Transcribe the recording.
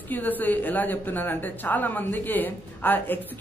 excuses ఎలా చెప్తున్నారంటే చాలా మందికి ఆ